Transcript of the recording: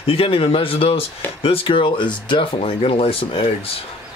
You can't even measure those. This girl is definitely gonna lay some eggs.